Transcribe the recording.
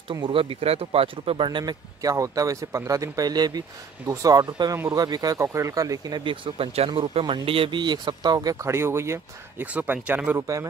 तो मुर्गा बिक रहा है तो 5 रुपये बढ़ने में क्या होता है। वैसे 15 दिन पहले अभी 208 रुपये में मुर्गा बिका है कॉकरेल का, लेकिन अभी 195 रुपये मंडी अभी एक सप्ताह हो गया खड़ी हो गई है 195 रुपये में।